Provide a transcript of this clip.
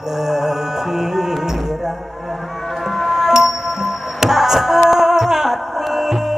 เลยที่รัก ชาตินี้